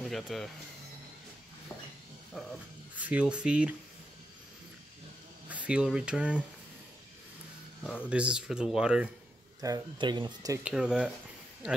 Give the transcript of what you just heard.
We got the fuel feed, fuel return. This is for the water. That they're gonna take care of that. I